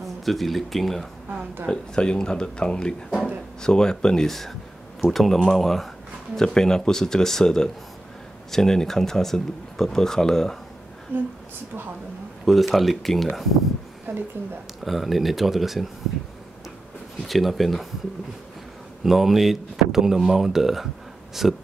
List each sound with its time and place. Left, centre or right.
0.0 s speech: centre
1.7 s speech: centre
11.1 s speech: right
12.4 s speech: centre
14.1 s speech: right
14.9 s speech: centre
17.3 s speech: centre
19.0 s speech: centre